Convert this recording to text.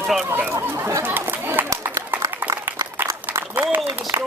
Talk about. The moral of the story.